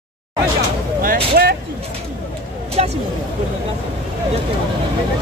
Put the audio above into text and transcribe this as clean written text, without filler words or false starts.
Ouais.